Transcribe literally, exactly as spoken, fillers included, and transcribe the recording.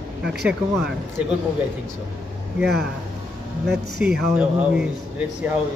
Akshay Kumar. It's a good movie, I think so. Yeah. Let's see how the movie is. Let's see how.